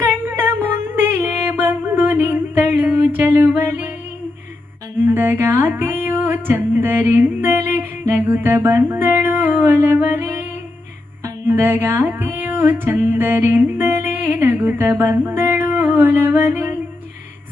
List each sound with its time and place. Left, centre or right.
0.3 s music: right
5.0 s music: right
11.4 s music: right